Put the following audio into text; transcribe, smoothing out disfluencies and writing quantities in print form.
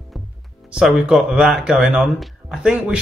So we've got that going on. I think we